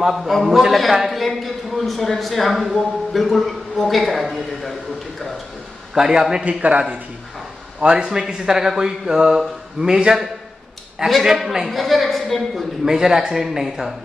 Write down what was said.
अब मुझे लगता है क्लेम के थ्रू इंश्योरेंस से हम वो बिल्कुल ओके करा दिए थे, गाड़ी को ठीक करा चुके थे। गाड़ी आपने ठीक करा दी थी। हाँ। और इसमें किसी तरह का कोई मेजर एक्सीडेंट नहीं था? मेजर एक्सीडेंट कोई नहीं। मेजर एक्सीडेंट नहीं था।